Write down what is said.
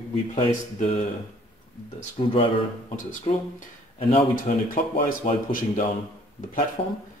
We place the screwdriver onto the screw, and now we turn it clockwise while pushing down the platform.